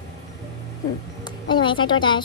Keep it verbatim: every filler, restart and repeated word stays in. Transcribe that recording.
Hmm. Anyways, our DoorDash.